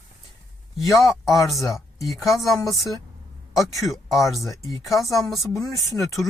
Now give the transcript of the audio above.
Yağ arıza ikaz lambası, akü arıza ikaz lambası. Bunun üstünde turuncu.